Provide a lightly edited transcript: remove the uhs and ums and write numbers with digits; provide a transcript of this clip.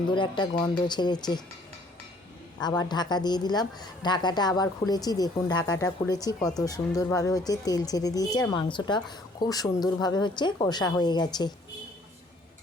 সুন্দর একটা গন্ধ ছেড়েছে। আবার ঢাকা দিয়ে দিলাম। ঢাকাটা আবার খুলেছি, দেখুন ঢাকাটা খুলেছি কত সুন্দরভাবে হচ্ছে তেল ছেড়ে দিয়েছে, আর মাংসটা খুব সুন্দরভাবে হচ্ছে কষা হয়ে গেছে।